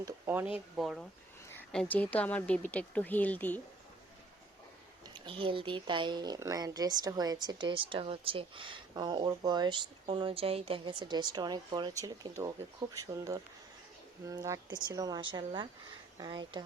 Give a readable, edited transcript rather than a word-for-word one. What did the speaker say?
কিন্তু অনেক বড়। যেহেতু আমার বেবিটা একটু হেলদি, তাই ড্রেসটা হয়েছে। ড্রেসটা হচ্ছে ওর বয়স অনুযায়ী দেখা গেছে ড্রেসটা অনেক বড় ছিল, কিন্তু ওকে খুব সুন্দর লাগতেছিল মাশাআল্লাহ। এটা।